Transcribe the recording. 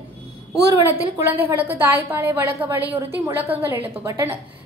ஊர்வலத்தில் குழந்தைகளுக்கு தாய்ப்பாலை வழங்க வலியுறுத்தி முழக்கங்கள் எழுப்பப்பட்டன.